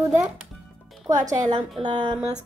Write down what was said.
Qua c'è la maschera.